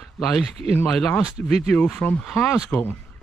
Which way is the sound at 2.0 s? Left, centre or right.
Left.